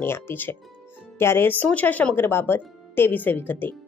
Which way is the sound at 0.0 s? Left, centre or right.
Left.